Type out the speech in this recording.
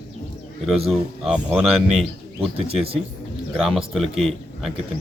ఈరోజు ఆ భవనాన్ని పూర్తి చేసి గ్రామస్తులకి అంకితం.